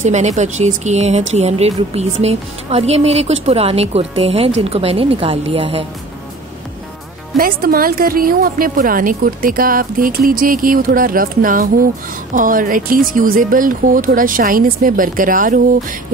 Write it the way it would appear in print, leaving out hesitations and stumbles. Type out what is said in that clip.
से मैंने परचेज़ किए हैं 300 रुपीज़ में। और ये मेरे कुछ पुराने कुर्ते हैं जिनको मैंने निकाल लिया है। मैं इस्तेमाल कर रही हूँ अपने पुराने कुर्ते का। आप देख लीजिए कि वो थोड़ा रफ ना हो और at least usable हो, थोड़ा शाइन इसमें बरकरार हो।